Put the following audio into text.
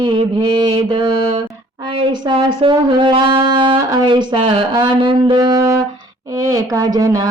भेद. ऐसा सोहळा ऐसा आनंद, एका जना.